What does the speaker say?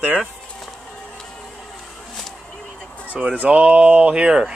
There. So it is all here.